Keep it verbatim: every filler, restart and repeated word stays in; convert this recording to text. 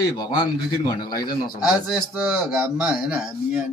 भगवान् दुई तिन घन्टाको लागि चाहिँ नसक्छ। आज यस्तो घाममा होइन हामी यहाँ।